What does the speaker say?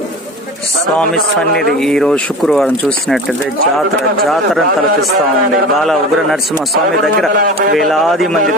స్వామి సన్నిధి ఈ రోజు శుక్రవారం చూసినట్టయితే జాతరను తలపిస్తా ఉంది. బాల ఉగ్ర నరసింహస్వామి దగ్గర వేలాది మంది.